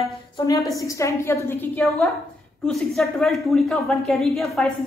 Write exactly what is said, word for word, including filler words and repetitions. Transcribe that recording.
सो हमने यहाँ पे सिक्स टाइम किया तो देखिए क्या हुआ, टू सिक्स जा ट्वेल्व, टू लिखा, वन कैरी गया, फाइव सिक्स।